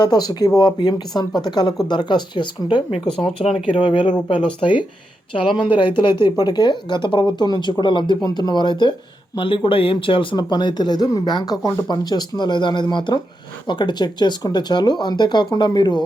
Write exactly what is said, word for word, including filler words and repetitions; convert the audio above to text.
Sukhibhava, PM Kisan పథకాలకు దరఖాస్తు చేసుకుంటే మీకు సంవత్సరానికి ఇరవై వేల రూపాయలు వస్తాయి. చాలామంది రైతులైతే ఇప్పటికే గత ప్రభుత్వం నుంచి కూడా లబ్ధి పొందుతున్న వారైతే మళ్ళీ కూడా ఏం చేయాల్సిన పని అయితే లేదు. మీ బ్యాంక్ అకౌంట్ పనిచేస్తుందా లేదా అనేది మాత్రం ఒకటి చెక్ చేసుకుంటే చాలు. అంతేకాకుండా మీరు.